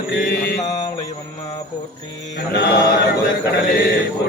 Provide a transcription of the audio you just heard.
அண்ணாமலை மன்னா போற்றி. கடலே.